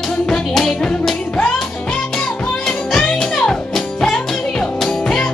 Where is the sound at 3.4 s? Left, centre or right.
Centre.